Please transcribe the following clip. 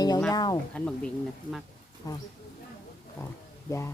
ยาว คันบักเบงนะมัก ๆค่ะ ค่ะยา